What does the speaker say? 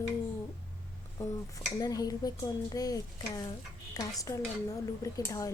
ನಾನು ಹೇಳಬೇಕು ಅಂದರೆ ಕ್ಯಾಸ್ಟ್ರಾಲ್ ಅನ್ನೋ ಲೂಬ್ರಿಕೆಂಟ್ ಆಯಿಲ್.